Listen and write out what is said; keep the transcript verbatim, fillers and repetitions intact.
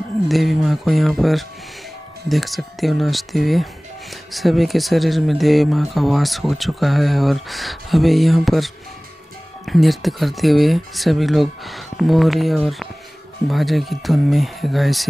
देवी माँ को यहाँ पर देख सकते हो नाचते हुए। सभी के शरीर में देवी माँ का वास हो चुका है और अभी यहाँ पर नृत्य करते हुए सभी लोग मोहरी और बाजे की धुन में गाय से।